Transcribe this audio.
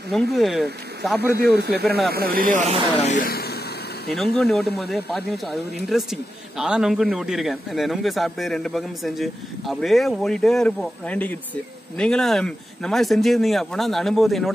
நொங்கு சாப்பிட்றதே ஒரு சில பேர் என்ன அப்படின்னா வெளியிலே வர மாட்டாங்க. நீ நொங்கு வண்டி ஓட்டும் போது பார்த்தீங்கன்னா அது ஒரு இன்ட்ரெஸ்டிங். நானும் நொங்கு வண்டி ஓட்டியிருக்கேன். இந்த நொங்கு சாப்பிட்டு ரெண்டு பக்கமும் செஞ்சு அப்படியே ஓடிட்டே இருப்போம் 90 கிட்ஸ். நீங்களும் இந்த மாதிரி செஞ்சிருந்தீங்க அப்படின்னா அந்த அனுபவத்தை என்னோட.